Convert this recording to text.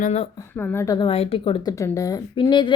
നന്നായിട്ടൊന്ന് വഴറ്റി കൊടുത്തിട്ടുണ്ട്. പിന്നെ ഇതിൽ.